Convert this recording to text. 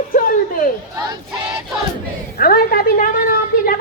চলবে। আমার দাবি না মানা অবধি।